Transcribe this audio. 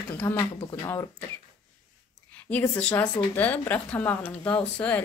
Тамағы бүгін ауырып тұр. Негізі жазылды, бірақ тамағының дауысы.